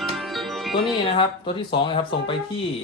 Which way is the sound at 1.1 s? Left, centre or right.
Centre.